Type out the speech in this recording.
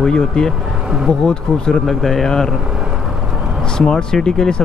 हुई होती है, बहुत खूबसूरत लगता है यार। स्मार्ट सिटी के लिए।